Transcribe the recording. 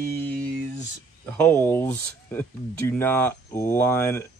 These holes do not line